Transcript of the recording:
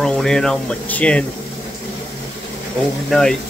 Thrown in on my chin overnight.